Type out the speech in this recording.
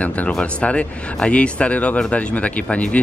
Ten rower stary, a jej stary rower daliśmy takiej pani.